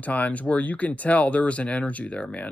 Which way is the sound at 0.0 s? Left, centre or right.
Left.